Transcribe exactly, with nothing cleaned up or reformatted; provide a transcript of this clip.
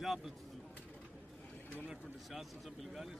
ప్రజాప్రతినిధులు, ఇక్కడ ఉన్నటువంటి శాసనసభ్యులు కానీ.